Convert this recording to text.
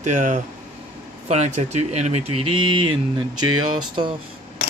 The Funx Anime 3D and the JR stuff.